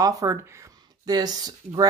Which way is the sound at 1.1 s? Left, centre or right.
Right.